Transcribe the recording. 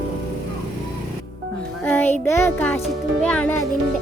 ഇത് കാശിത്തുമ്പയാണ്. അതിന്റെ.